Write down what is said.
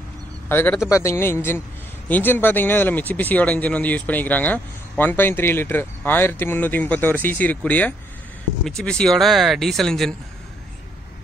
அதுக்கடுத்து பார்த்தீங்கன்னா இன்ஜின் பார்த்தீங்கன்னா இதில் மிட்சுபிஷியோட இன்ஜின் வந்து யூஸ் பண்ணிக்கிறாங்க. 1.3 லிட்டரு 1331 சிசி இருக்கக்கூடிய மிட்சுபிஷியோட டீசல் இன்ஜின்.